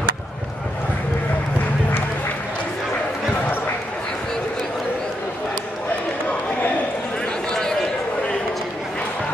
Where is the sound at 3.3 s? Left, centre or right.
Left.